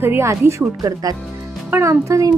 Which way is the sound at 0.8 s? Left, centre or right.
Right.